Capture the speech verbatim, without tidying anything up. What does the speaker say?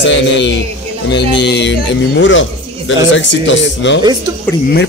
En el, en el, mi, en mi muro de los éxitos, ¿no? Es tu primer